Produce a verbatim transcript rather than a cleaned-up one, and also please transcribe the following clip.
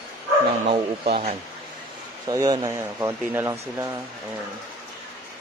ng mauupahan. So ayun, ayun, kaunti na lang sila. Ayun.